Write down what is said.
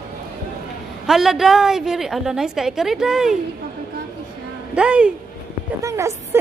Hala day, very hala nice kay kari day. Day. Katang na.